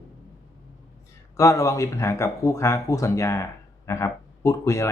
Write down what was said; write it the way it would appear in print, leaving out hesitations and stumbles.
ก็ระวังมีปัญหากับคู่ค้าคู่สัญญานะครับ พูดคุยอะไร